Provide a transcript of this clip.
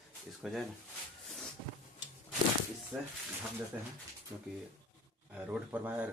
इसको जो है ना इससे ढक देते हैं, क्योंकि रोड पर बाहर।